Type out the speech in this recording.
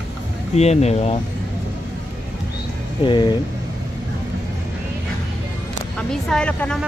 Tiene, ¿va? A mí, ¿sabe lo que no me